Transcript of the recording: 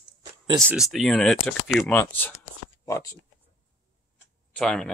This is the unit. It took a few months. Lots of time and